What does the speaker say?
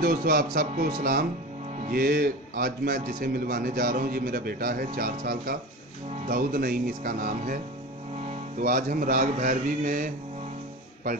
दोस्तों, आप सबको सलाम। ये आज मैं जिसे मिलवाने जा रहा हूँ ये मेरा बेटा है, 4 साल का, दाऊद नईम इसका नाम है। तो आज हम राग भैरवी में।